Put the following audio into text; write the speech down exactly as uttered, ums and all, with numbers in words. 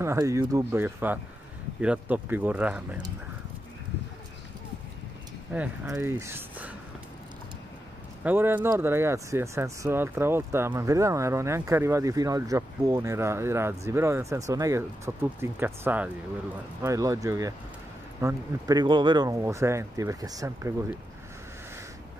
Canale YouTube che fa i rattoppi con ramen. Eh, hai visto? La Corea del Nord, ragazzi, nel senso, l'altra volta, ma in verità non erano neanche arrivati fino al Giappone i razzi, però nel senso non è che sono tutti incazzati, quello, poi è logico che non, il pericolo vero non lo senti, perché è sempre così.